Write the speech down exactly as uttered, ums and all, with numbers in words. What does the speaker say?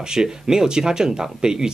示，没有其他政党被预。